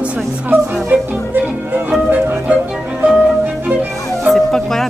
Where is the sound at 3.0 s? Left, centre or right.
Centre.